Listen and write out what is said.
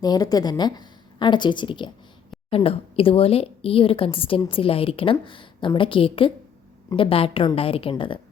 നേരത്തെ തന്നെ അടച്ചു വെച്ചിരിക്കുക. കണ്ടോ, ഇതുപോലെ ഈ ഒരു കൺസിസ്റ്റൻസിയിലായിരിക്കണം നമ്മുടെ കേക്കിന്റെ ബാറ്റർ ഉണ്ടായിരിക്കേണ്ടത്.